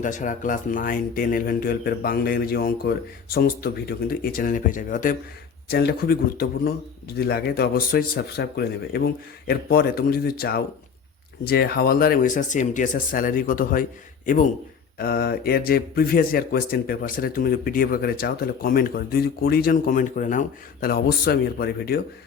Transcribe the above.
তাছাড়া ক্লাস 9, 10, 11, 12-এর বাংলা, ইংরেজি, অঙ্কর সমস্ত ভিডিও কিন্তু এই চ্যানেলে পেয়ে যাবে। অতএব চ্যানেলটা খুবই গুরুত্বপূর্ণ, যদি লাগে তো অবশ্যই সাবস্ক্রাইব করে নেবে। এবং এরপরে তুমি যদি চাও যে হাওয়ালদার এবং এসএসসি এমটিএসের স্যালারি কত হয় এবং এর যে previous year question paper সেটা তুমি যদি পিডিএফ আকারে চাও, তাহলে কমেন্ট করো। যদি 20 জন কমেন্ট করে নাও, তাহলে অবশ্যই আমি এরপরে ভিডিও।